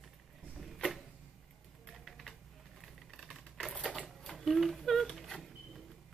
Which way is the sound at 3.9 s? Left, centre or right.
Left.